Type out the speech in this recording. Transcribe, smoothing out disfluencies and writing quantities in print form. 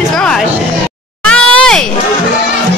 Não acha. Ơi.